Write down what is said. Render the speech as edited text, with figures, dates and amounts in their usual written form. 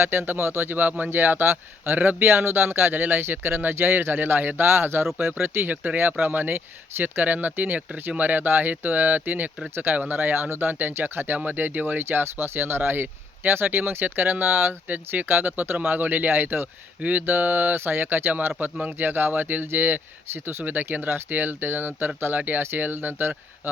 अत्यंत महत्त्वाची बाब म्हणजे आता रब्बी अनुदान काय झालेलं आहे, शेतकऱ्यांना जाहीर झालेलं आहे. 10,000 रुपये प्रति हेक्टर याप्रमाणे शेतकऱ्यांना 3 हेक्टरची मर्यादा आहे. तर 3 हेक्टरचं काय होणार आहे, अनुदान त्यांच्या खात्यामध्ये दिवाळीच्या आसपास येणार आहे. त्यासाठी मग शेतकऱ्यांना त्यांचे कागदपत्र मागवलेले आहेत विविध सहाय्यकाच्या मार्फत. मग ज्या गावातील जे शेतसुविधा केंद्र असतील, त्याच्यानंतर तलाठी असेल, नंतर.